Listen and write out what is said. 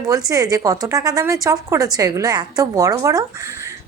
বলছে যে কত টাকা দামে চপ করেছো এগুলো, এত বড় বড়।